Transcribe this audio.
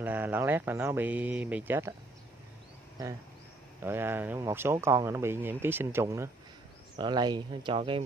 Là lở lét là nó bị chết á. Rồi một số con là nó bị nhiễm ký sinh trùng nữa, nó lây nó cho cái.